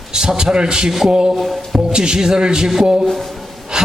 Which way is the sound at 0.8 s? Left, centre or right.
Centre.